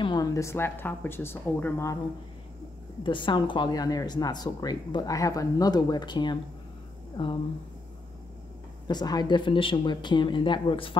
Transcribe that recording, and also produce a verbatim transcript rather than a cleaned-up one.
On this laptop, which is an older model, the sound quality on there is not so great, but I have another webcam. Um, that's a high definition webcam, and that works fine.